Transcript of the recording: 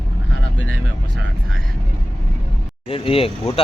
હારા બેના એમાં પસાર થાય. એ ગોટા.